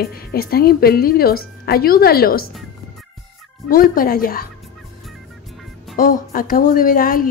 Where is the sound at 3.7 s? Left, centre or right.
Left.